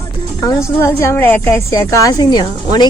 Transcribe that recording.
আমরা শুধু ভাবছি আমরা একা এসেছি, একা আসিনি, অনেক।